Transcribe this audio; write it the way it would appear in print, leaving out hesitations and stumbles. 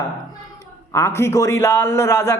আঁখি করি লাল রাজা।